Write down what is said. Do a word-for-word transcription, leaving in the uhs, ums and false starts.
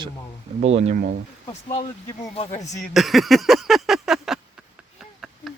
Мало. Балонів мало. Послали Діму в магазин.